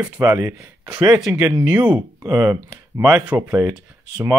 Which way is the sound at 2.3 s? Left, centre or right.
Right.